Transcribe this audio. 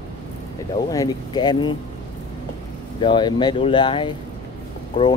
Đầy đủ Heineken rồi Medulai.